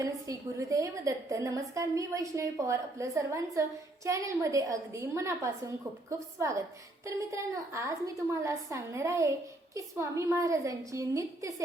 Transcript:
श्री गुरुदेव दत्त. नमस्कार, मी वैष्णवी पवार, आपलं सर्वांचं चॅनलमध्ये अगदी मनापासून खूप खूप स्वागत. तर मित्रांनो, आज मी तुम्हाला सांगणार आहे की स्वामी महाराजांची नित्य